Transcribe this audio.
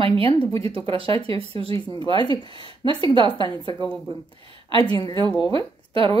Момент будет украшать ее всю жизнь. Глазик навсегда останется голубым. Один лиловый, второй.